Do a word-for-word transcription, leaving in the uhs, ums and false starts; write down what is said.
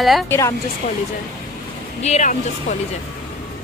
ये रामजस कॉलेज है, ये रामजस कॉलेज है।